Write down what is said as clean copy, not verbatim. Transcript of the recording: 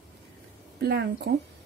Blanco.